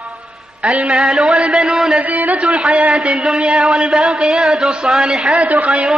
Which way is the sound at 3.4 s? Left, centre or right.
Centre.